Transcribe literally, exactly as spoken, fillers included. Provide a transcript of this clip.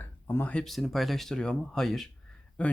Ama hepsini paylaştırıyor mu? Hayır.